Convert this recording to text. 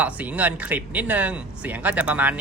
สีเงินขลิบนิดนึง เสียงก็จะประมาณ